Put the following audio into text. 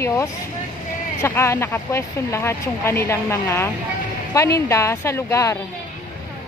Ayos. Tsaka nakapwesto lahat yung kanilang mga paninda sa lugar.